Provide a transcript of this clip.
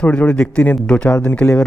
थोड़ी थोड़ी दिखती नहीं, 2-4 दिन के लिए अगर।